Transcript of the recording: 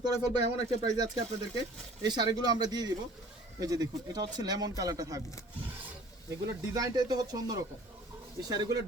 করে ফেলবো এমন একটা প্রাইসে আজকে আপনাদেরকে এই শাড়িগুলো আমরা দিয়ে দিব। এই যে দেখুন, এটা হচ্ছে লেমন কালারটা থাকবে। এগুলোর ডিজাইনটাই তো হচ্ছে অন্যরকম। এই শাড়িগুলোর।